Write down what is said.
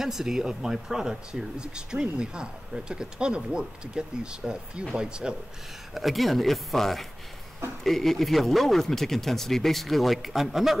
Intensity of my products here is extremely high. Right? It took a ton of work to get these few bytes out. Again, if you have low arithmetic intensity, basically, like, I'm not